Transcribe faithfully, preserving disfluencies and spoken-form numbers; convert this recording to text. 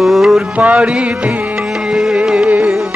পাড়ি দিয়ে।